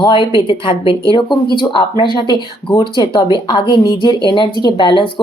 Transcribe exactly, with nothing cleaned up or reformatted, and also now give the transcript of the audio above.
ভয় পেতে থাকবেন। এরকম কিছু আপনার সাথে ঘটছে, তবে আগে নিজের এনার্জিকে ব্যালেন্স।